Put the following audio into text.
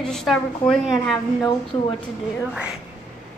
Just start recording and have no clue what to do.